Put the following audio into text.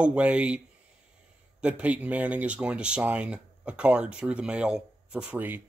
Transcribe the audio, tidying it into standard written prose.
Way that Peyton Manning is going to sign a card through the mail for free.